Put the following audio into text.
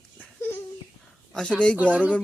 আসলে এই গরমে।